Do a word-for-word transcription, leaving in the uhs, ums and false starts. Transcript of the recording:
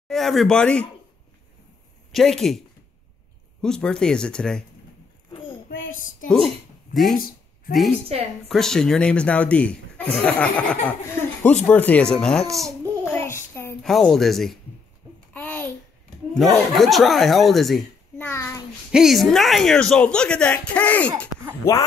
Hey, everybody. Jakey, whose birthday is it today? Christian. Who? D? D? Christian. Christian, your name is now D. Whose birthday is it, Max? Christian. How old is he? Eight. No, good try. How old is he? Nine. He's nine years old. Look at that cake. Wow.